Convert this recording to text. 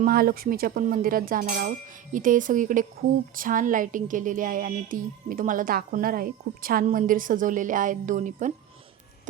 महालक्ष्मीच्या पण मंदिरात जाणार आहोत. इथे सगळीकडे खूप छान लाइटिंग केलेली आहे आणि ती मी तुम्हाला दाखवणार आहे. खूप छान मंदिर सजवलेले आहेत दोन्ही पण.